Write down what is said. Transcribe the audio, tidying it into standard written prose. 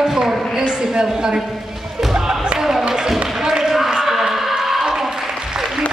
Essi Pelttari. Seuraavaksi Kari Kangasvuori, Apo.